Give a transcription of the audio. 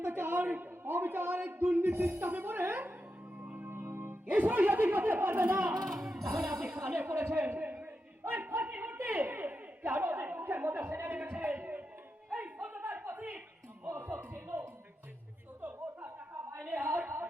অত্যাচার, অবিচার, দুর্নীতির চাপে পড়ে। কিছুই যদি করতে পারবে না, তাহলে আপনি কানে করেছেন ওই ফাঁকি মূর্তি কেন আপনি মুখের মধ্যে সেরে রেখেছেন? এই সততার প্রতীক অশোক চিহ্ন, শুধু মোটা টাকা মাইনে আর।